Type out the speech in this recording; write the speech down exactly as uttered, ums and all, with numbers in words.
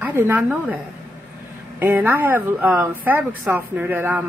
I did not know that. And I have um, fabric softener that I'm